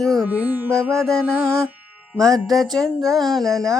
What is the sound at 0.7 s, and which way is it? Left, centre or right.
Music, right.